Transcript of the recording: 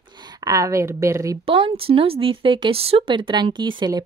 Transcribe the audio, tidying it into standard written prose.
A ver, Berry Punch nos dice que es súper tranqui, se le